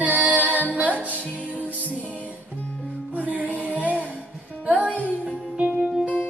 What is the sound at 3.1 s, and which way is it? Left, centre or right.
Music, right.